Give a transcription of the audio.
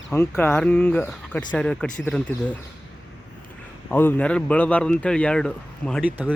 ಹಂಗೆ ಹಂಗೆ ಕಟ್ಸ್ಯಾರ, ಕಟ್ಸಿದ್ರಂತಿದು. ಅದು ನೆರಳು ಬೀಳಬಾರ್ದು ಅಂತೇಳಿ ಎರಡು ಮಹಡಿ ತೆಗೆದು.